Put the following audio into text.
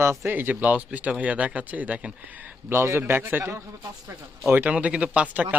আছে। এই যে ব্লাউজ পিসটা ভাইয়া দেখাচ্ছে, এই দেখেন ব্লাউজের ব্যাক সাইডে। ও, এটার মধ্যে কিন্তু পাঁচটা।